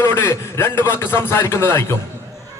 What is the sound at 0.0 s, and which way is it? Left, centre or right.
A man's voice, left.